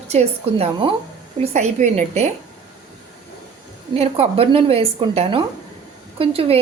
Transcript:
చేసుకుందాము. పులుసు అయిపోయినట్టే. నేను కొబ్బరి నూనె వేసుకుంటాను. కొంచెం.